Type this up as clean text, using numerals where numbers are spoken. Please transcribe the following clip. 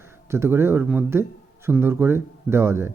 যাতে করে ওর মধ্যে সুন্দর করে দেওয়া যায়।